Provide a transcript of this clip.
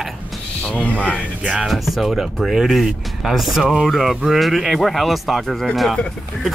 Oh my god, that's so da pretty. That's so da pretty. Hey, we're hella stalkers right now.